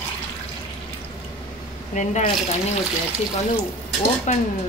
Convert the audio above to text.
2 அழகு தண்ணி ஊற்றியாச்சு. இப்போ வந்து ஓப்பன்.